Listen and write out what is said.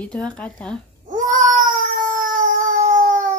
Đi thôi cá chả.